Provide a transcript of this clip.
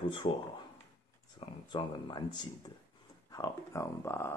不错哦，装的蛮紧的。好，那我们把。